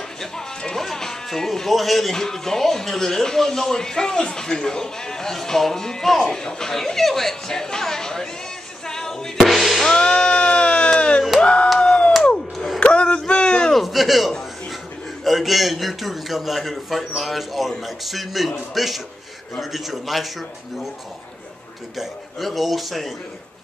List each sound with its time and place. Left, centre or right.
0.2 s music: centre
0.7 s speech: centre
8.8 s music: centre
9.4 s music: centre
9.9 s music: centre
11.4 s crowd: left
11.8 s a sound: left
12.5 s a sound: centre
12.8 s a sound: left
13.7 s a sound: centre
15.2 s a man's voice: centre
21.9 s a man's voice: centre